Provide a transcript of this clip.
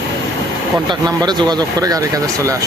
Contact নাম্বারে যোগাযোগ করে গাড়ির কাছে চলে আসুন।